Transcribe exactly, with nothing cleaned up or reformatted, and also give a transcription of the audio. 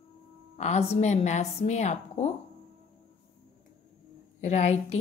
आज मैं मैथ्स में आपको राइटिंग।